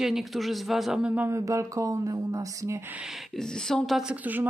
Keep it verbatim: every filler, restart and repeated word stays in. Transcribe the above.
Niektórzy z was, a my mamy balkony, u nas nie. Są tacy, którzy mają